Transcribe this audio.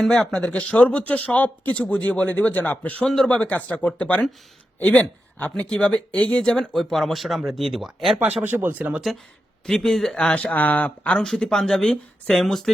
ভাই আপনাদেরকে সর্বোচ্চ সব কিছু বুঝিয়ে বলে দিব যেন আপনি সুন্দরভাবে কাজটা করতে পারেন। ইভেন আপনি কিভাবে এগিয়ে যাবেন ওই পরামর্শটা আমরা দিয়ে দিব। এর পাশাপাশি বলছিলাম হচ্ছে থ্রি পিস, আড়ং সুতি পাঞ্জাবি, সেমি মুসলিম।